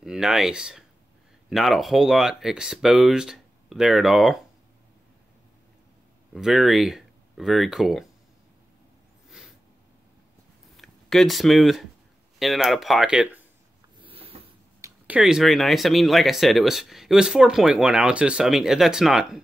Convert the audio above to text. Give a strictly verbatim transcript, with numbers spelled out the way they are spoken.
Nice. Not a whole lot exposed there at all. Very, very cool. Good, smooth, in and out of pocket. Carries very nice. I mean, like I said, it was it was four point one ounces. So, I mean, that's not